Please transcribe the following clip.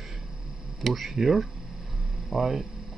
Push here, I